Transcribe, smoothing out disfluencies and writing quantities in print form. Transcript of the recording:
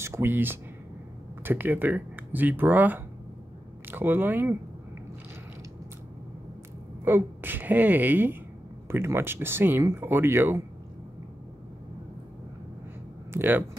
Squeeze together. Zebra color line. Okay, pretty much the same. Audio. Yep.